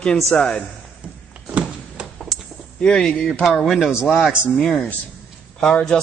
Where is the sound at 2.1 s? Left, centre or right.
Centre.